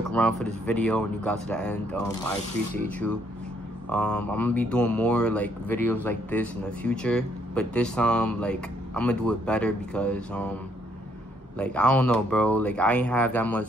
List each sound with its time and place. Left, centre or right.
0.1 s speech: centre
11.5 s speech: centre